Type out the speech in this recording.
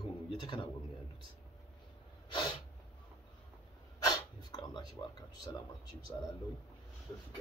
እየተከናወኑ ነው ያሉት። የፍቅር አምላክ ይባርካችሁ፣ ሰላማችሁ ይብዛ እላለሁ። በፍቅር።